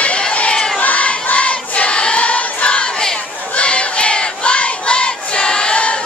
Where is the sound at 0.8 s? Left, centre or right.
Left.